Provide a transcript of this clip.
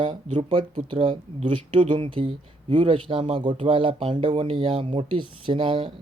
દ્રુપદ પુત્ર ધૃષ્ટદ્યુમ્નથી વ્યૂહરચનામાં ગોઠવાયેલા પાંડવોની આ મોટી સેના.